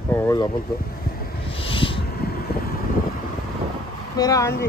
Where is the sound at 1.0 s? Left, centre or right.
Left.